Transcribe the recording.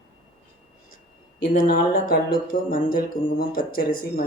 இந்த நாளில் கல்லுப்பு, மஞ்சள், குங்குமம், பச்சரிசி,